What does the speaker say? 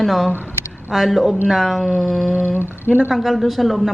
Loob ng, yung natanggal dun sa loob ng